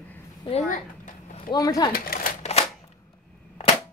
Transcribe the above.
What is it? One more time.